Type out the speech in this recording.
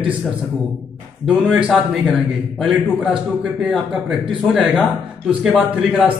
Practice कर सको। दोनों एक साथ नहीं कराएंगे, पहले 2x2 के पे आपका प्रैक्टिस हो जाएगा तो उसके बाद 3x।